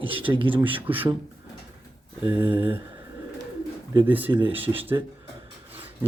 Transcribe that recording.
İç içe girmiş kuşun dedesiyle eşleşti.